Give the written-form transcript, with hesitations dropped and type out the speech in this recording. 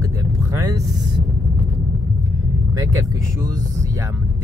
des Princes, mais quelque chose yam.